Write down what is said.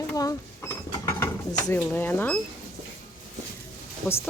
Зелена. По